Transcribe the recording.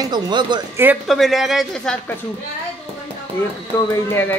एक तो वे ले गए थे सर कछु, एक तो वे ले गए।